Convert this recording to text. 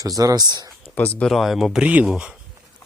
Що зараз позбираємо брілу.